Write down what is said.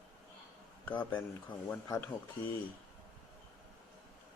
ก็เป็นของ OnePlus 6T.